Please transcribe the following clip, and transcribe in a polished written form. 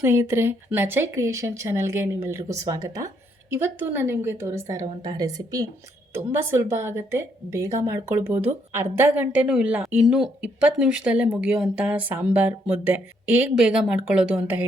ಸ್ನೇಹಿತರೆ, ನಚೈ ಕ್ರಿಯೇಷನ್ ಚಾನಲ್ಗೆ ನಿಮ್ಮೆಲ್ರಿಗೂ ಸ್ವಾಗತ. ಇವತ್ತು ನಾನು ನಿಮಗೆ ತೋರಿಸ್ತಾ ಇರುವಂತಹ ರೆಸಿಪಿ ತುಂಬ ಸುಲಭ ಆಗುತ್ತೆ, ಬೇಗ ಮಾಡ್ಕೊಳ್ಬೋದು. ಅರ್ಧ ಗಂಟೆನೂ ಇಲ್ಲ, ಇನ್ನೂ 20 ನಿಮಿಷದಲ್ಲೇ ಮುಗಿಯುವಂತಹ ಸಾಂಬಾರ್ ಮುದ್ದೆ ಹೇಗೆ ಬೇಗ ಮಾಡ್ಕೊಳ್ಳೋದು ಅಂತ ಹೇಳಿ.